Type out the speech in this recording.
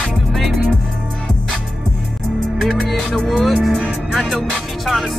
Baby. Memory in the woods. Got your bitch, she tryna.